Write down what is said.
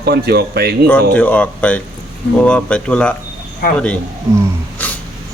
ก่อนสิออกไปงู ก่อน เขา ที่ออกไป เพราะว่าไปธุระพอดี อืม